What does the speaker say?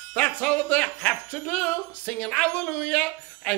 That's all they have to do, sing an hallelujah, and